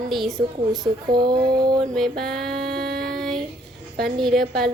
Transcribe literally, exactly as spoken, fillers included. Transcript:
ดีสุขูสุคนบ๊ายบายฝันดีเด้อปา.